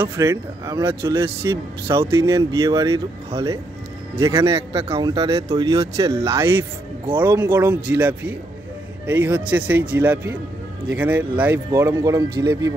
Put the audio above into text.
Friend, আমরা চলে এসেছি সাউথ ইন্ডিয়ান বিয়েবাড়ির হলে, যেখানে একটা কাউন্টারে তৈরি হচ্ছে লাইভ গরম গরম জিলাপি। এই হচ্ছে সেই জিলাপি, যেখানে লাইভ গরম গরম জিলেপি।